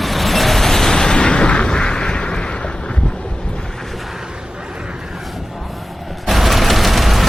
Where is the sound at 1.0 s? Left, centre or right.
Left.